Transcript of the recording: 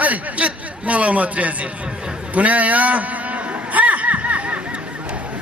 Hadi git, malamat rezil. Bu ne ya? Ha.